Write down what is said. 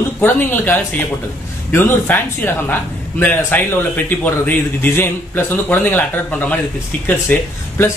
வந்து குழந்தைங்களுக்காக செய்யப்பட்டது. இது வந்து ஒரு ஃபேன்சி ரகம் தான். இந்த சைடில் உள்ள பெட்டி போடுறது, இதுக்கு டிசைன் பிளஸ் வந்து குழந்தைங்களை அட்ராக்ட் பண்ற மாதிரி இதுக்கு ஸ்டிக்கர்ஸ் பிளஸ்.